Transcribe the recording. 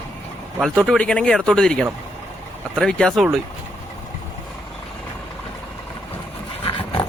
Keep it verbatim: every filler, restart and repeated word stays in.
വലത്തോട്ട് പിടിക്കണമെങ്കിൽ ഇടത്തോട്ട് തിരിക്കണം, അത്ര വ്യത്യാസമുള്ളൂ.